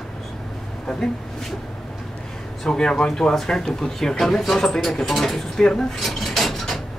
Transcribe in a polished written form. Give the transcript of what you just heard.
¿Estás bien? So we are going to ask her to put here her legs. Vamos a pedirle que ponga aquí sus piernas.